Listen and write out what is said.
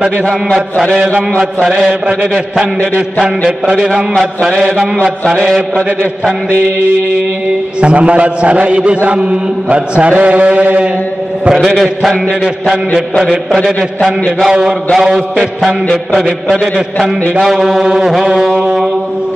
प्रतिसंवत्सरे संवत्सरे प्रतितिष्ठन्ति तिष्ठन्ति प्रतिसंवत्सरे संवत्सरे प्रतितिष्ठन्ति। संवत्सर इति संवत्सरे प्रतितिष्ठन्ति तिष्ठन्ति प्रतितिष्ठन्ति गौर्गौस्तिष्ठन्ति प्रतितिष्ठन्ति गौः।